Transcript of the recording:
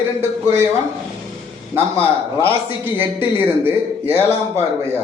12 குறையவன் நம்ம ராசிக்கு 8இல் இருந்து 7ஆம் பார்வையாக.